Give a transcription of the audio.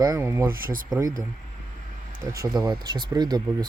Може, щось прийде. Так що давайте, щось прийде, обов'язково.